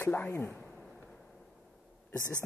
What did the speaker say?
Klein. Es ist